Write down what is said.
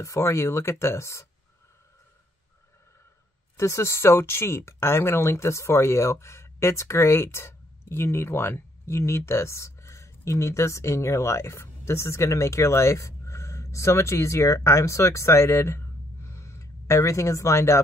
For you, look at this. This is so cheap. I'm going to link this for you. It's great. You need one. You need this. You need this in your life. This is going to make your life so much easier. I'm so excited. Everything is lined up.